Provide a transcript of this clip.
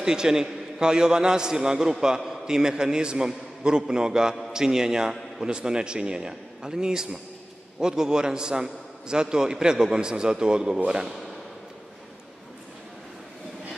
Zaštićeni kao i ova nasilna grupa tim mehanizmom grupnoga činjenja, odnosno nečinjenja. Ali nismo. Odgovoran sam za to i pred Bogom sam za to odgovoran.